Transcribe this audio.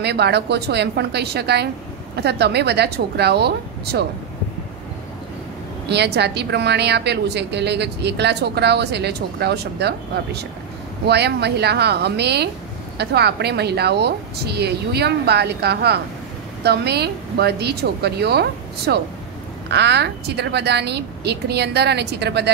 બાળકો છો એમ પણ કહી શકાય અથવા તમે બધા છોકરાઓ છો. અહીંયા જાતિ પ્રમાણે આપેલું છે કે એટલે એકલા છોકરાઓ છે એટલે છોકરાઓ શબ્દ વાપરી શકાય. વયમ મહિલા, અમે અથવા આપણે મહિલાઓ છીએ. યુયમ બાલિકા, તમે બધી છોકરીઓ છો. આ ચિત્રપદાની એકની અંદર અને ચિત્રપદા.